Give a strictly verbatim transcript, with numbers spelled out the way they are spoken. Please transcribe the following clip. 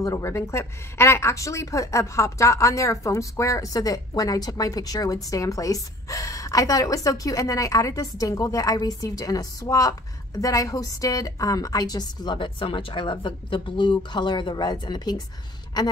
Little ribbon clip. And I actually put a pop dot on there, a foam square, so that when I took my picture, it would stay in place. I thought it was so cute. And then I added this dangle that I received in a swap that I hosted. Um, I just love it so much. I love the, the blue color, the reds and the pinks. And then